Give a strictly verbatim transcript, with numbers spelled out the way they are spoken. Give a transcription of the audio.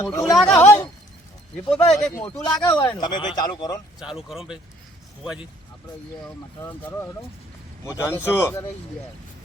મોટું લાગે હોય વિપુલભાઈ, કંઈક મોટું લાગે હોય એનું. તમે ભાઈ ચાલુ કરો ને. ચાલુ કરો ને ભાઈ ભુવાજી. આપણે એ મટન કરો હેડો. હું જનસુ. કરી યાર.